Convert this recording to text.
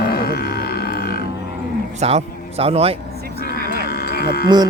ตัวพอดี สาวสาวน้อย 14,500 ครับ